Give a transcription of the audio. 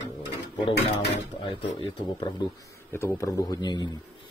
porovnávat a je to opravdu hodně jiný.